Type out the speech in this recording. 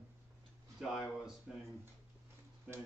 Daiwa spinning.